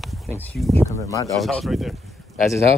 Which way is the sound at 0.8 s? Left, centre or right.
Centre.